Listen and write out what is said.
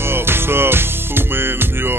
What's up? Pooh Man in here.